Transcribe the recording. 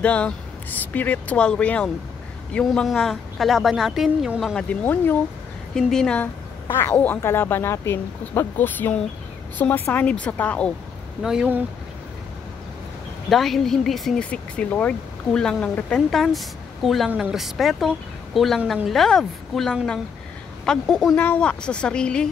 The spiritual realm. Yung mga kalaban natin, yung mga demonyo, hindi na tao ang kalaban natin, bagkus yung sumasanib sa tao. No, yung dahil hindi sini-seek si Lord, kulang ng repentance, kulang ng respeto, kulang ng love, kulang ng pag-uunawa sa sarili.